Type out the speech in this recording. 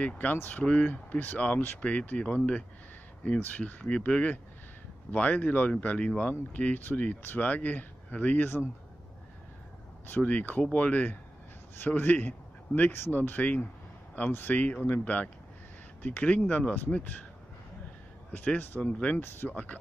Ganz früh bis abends spät die Runde ins Fichtelgebirge. Weil die Leute in Berlin waren, gehe ich zu die Zwerge, Riesen, zu die Kobolde, zu die Nixen und Feen am See und im Berg. Die kriegen dann was mit. Verstehst? Und wenn es zu